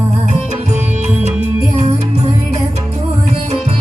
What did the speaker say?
കണ്ട്യാൻ മടപ്പുര.